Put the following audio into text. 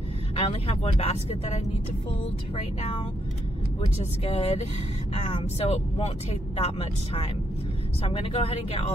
I only have one basket that I need to fold right now, which is good. So it won't take that much time. So I'm gonna go ahead and get all